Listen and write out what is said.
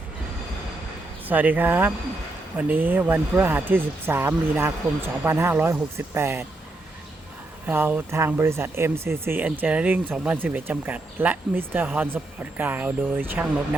สวัสดีครับ วันนี้วันพฤหัสที่ 13 มีนาคม 2568 เราทางบริษัท MCC Engineering 2011 จำกัด และ Mr. Horn Sport Ground โดยช่างนบ